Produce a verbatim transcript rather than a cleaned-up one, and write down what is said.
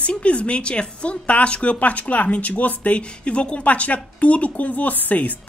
Simplesmente é fantástico, eu particularmente gostei e vou compartilhar tudo com vocês.